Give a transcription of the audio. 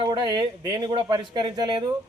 కూడా దేన్ని కూడా పరిష్కరించలేదు.